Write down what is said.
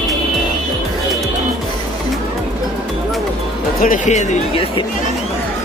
थोड़े।